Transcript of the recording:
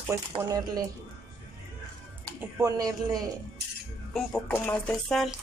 Pues ponerle un poco más de sal.